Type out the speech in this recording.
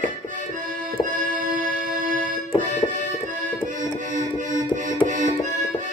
(no speech)